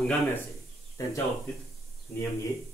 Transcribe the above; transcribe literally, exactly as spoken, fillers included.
हंगामी असेल त्यांच्या बाबतीत नियम हे.